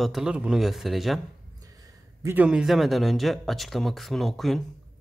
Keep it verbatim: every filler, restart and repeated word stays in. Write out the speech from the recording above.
Atılır bunu göstereceğim. Videomu izlemeden önce açıklama kısmını okuyun.